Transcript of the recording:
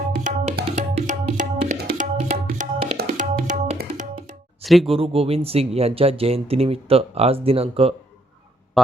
श्री गुरु गोविंद सिंग यांच्या जयंतीनिमित्त आज दिनांक.